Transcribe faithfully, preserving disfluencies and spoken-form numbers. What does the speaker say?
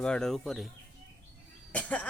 বারোটার উপরে।